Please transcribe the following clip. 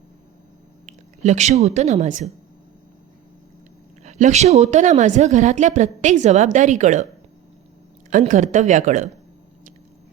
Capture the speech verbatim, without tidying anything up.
लक्ष होतं ना माझं, लक्ष होतं ना माझं घरातल्या प्रत्येक जबाबदारीकडं आणि कर्तव्याकडं.